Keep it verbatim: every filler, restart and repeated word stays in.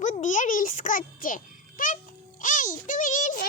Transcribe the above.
দিয়ে রিলস করছে। ধ্যাৎ, এই তুমি রিলস।